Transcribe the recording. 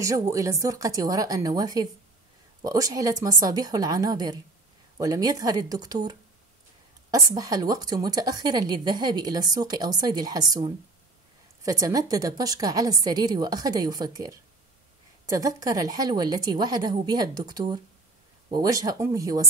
الجو إلى الزرقة وراء النوافذ، وأشعلت مصابيح العنابر، ولم يظهر الدكتور. أصبح الوقت متأخرا للذهاب إلى السوق أو صيد الحسون، فتمدد باشكا على السرير وأخذ يفكر. تذكر الحلوى التي وعده بها الدكتور ووجه أمه.